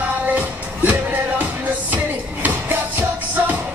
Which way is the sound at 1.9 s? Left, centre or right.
Right.